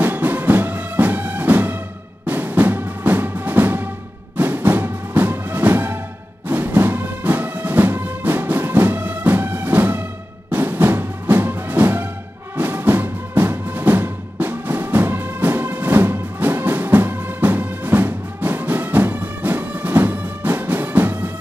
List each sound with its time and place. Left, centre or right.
0.0 s music: right